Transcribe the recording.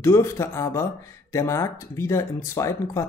Dürfte aber der Markt wieder im zweiten Quartal.